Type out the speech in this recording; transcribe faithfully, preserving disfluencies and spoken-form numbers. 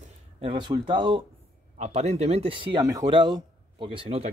El resultado aparentemente sí ha mejorado, porque se nota.